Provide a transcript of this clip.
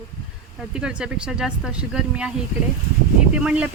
तर तिकडच्यापेक्षा जास्त अशी गरमी आहे इकडे. इथे म्हणल्या.